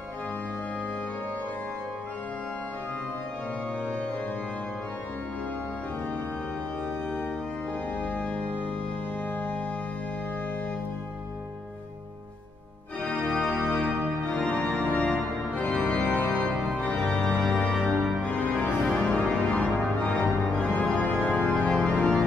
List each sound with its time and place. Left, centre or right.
8.0 s organ: centre
13.0 s organ: centre
13.6 s music: centre
14.5 s organ: centre
17.5 s music: centre
18.2 s organ: centre